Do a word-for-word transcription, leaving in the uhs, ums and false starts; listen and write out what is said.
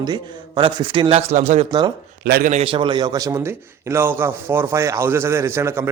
ఉంది. మనకు fifteen lakhs lump sum చెప్తున్నారు. లైట్గా నెగోషియబుల్ అయ్యే అవకాశం ఉంది. ఇందులో ఒక four five houses అయితే రీసెంట్గా కంప్లీట్.